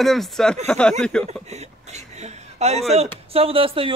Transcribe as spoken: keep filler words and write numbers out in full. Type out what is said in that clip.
Scenario. Aj, samo, samo da ostavi.